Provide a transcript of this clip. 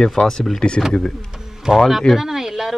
Possibilities இருக்குது. All அப்பதான் நான் எல்லாரும்.